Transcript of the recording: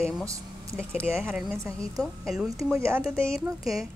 Vemos. Les quería dejar el mensajito, el último ya antes de irnos, que